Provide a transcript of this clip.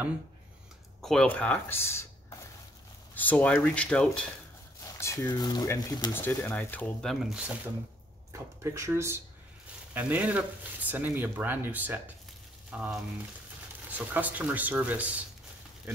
Coil packs. So I reached out to NPBoosted and I told them and sent them a couple pictures, and they ended up sending me a brand new set. So customer service in